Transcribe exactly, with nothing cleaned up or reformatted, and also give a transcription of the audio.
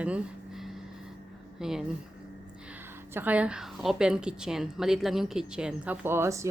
Ayan. Tsaka open kitchen. Maliit lang yung kitchen. Tapos,